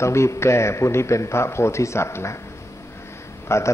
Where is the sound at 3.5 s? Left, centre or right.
Left.